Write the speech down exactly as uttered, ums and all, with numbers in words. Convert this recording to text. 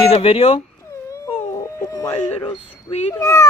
See the video? Oh, my little sweetheart.